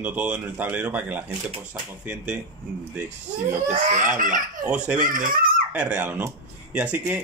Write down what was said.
Todo en el tablero para que la gente pues sea consciente de si lo que se habla o se vende es real o no. Y así que.